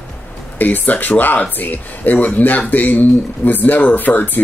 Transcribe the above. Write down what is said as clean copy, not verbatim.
Asexuality. It was never referred to.